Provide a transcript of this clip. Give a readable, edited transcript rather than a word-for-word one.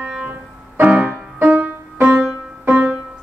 (no speech)